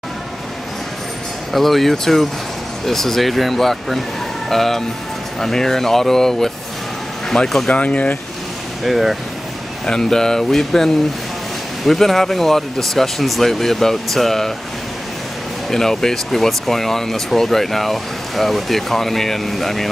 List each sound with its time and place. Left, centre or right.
1.5 s speech: centre
7.7 s speech: left
8.8 s speech: centre
9.8 s speech: centre
15.7 s speech: centre